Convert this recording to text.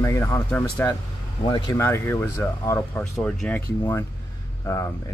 Making a Honda thermostat. The one that came out of here was an auto parts store janky one.